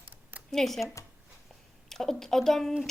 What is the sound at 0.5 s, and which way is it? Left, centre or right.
Speech, centre.